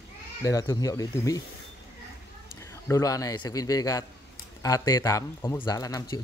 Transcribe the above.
Đây là thương hiệu đến từ Mỹ. Đôi loa này Cerwin Vega AT8 có mức giá là 5 triệu.